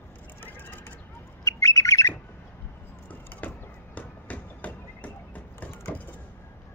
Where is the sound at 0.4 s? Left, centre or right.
Left.